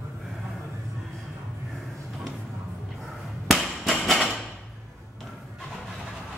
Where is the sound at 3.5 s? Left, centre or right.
Centre.